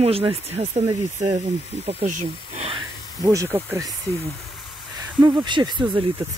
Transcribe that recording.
Возможность остановиться, я вам покажу. Боже, как красиво. Ну, вообще все залито.